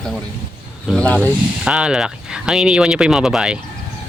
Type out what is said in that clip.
Lalaki. Ah, lalaki. Ang iniiwan niyo po yung mga babae.